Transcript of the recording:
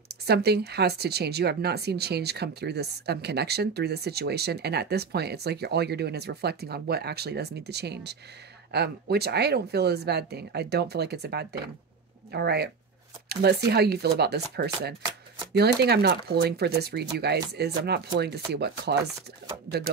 Something has to change. You have not seen change come through this connection, through this situation. And at this point, it's like all you're doing is reflecting on what actually does need to change, which I don't feel is a bad thing. I don't feel like it's a bad thing. All right. Let's see how you feel about this person. The only thing I'm not pulling for this read, you guys, is I'm not pulling to see what caused the